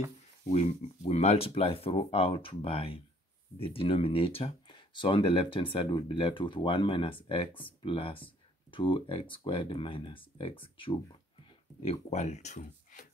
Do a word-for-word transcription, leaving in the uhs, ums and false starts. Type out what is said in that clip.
We, we multiply throughout by the denominator. So on the left hand side, we'll be left with one minus x plus two x squared minus x cubed equal to.